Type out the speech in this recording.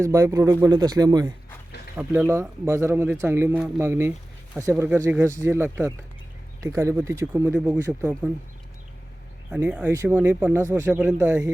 By product बनत असल्यामुळे आपल्याला बाजारामध्ये चांगली मागणी. अशा प्रकारचे घस जे लागतात ते कालीपत्ती चिकूमध्ये बघू शकतो आपण. आणि आयुष्यमान हे 50 वर्षापर्यंत आहे.